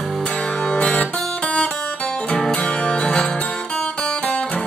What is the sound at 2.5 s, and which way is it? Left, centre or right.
Music, centre.